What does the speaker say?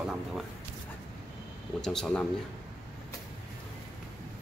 Các bạn, 165 nhé.